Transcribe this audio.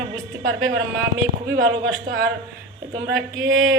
বুঝতে পারবে ওর মা মেয়ে খুবই ভালোবাসতো। আর তোমরা কে?